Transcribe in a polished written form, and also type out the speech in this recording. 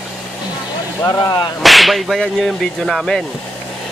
Para masubaybayan nyo yung video namin.